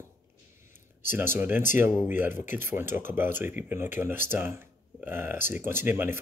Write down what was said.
Si, na sɔm ɔf dɛn tin ya we wi advocate fɔ ɛn tɔk abawt we pipul nɔ kin ɔndastand. As i de kɔntinyu manifest.